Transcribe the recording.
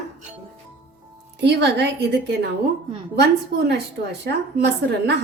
ಇವಾಗ ಇದಕ್ಕೆ ನಾವು 1 ಸ್ಪೂನ್ ಅಷ್ಟು ಮೊಸರನ್ನ.